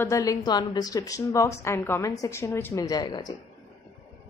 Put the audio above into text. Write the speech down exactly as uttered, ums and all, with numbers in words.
دا لنک تہانوں description box and comment section وچ مل جائے گا جی۔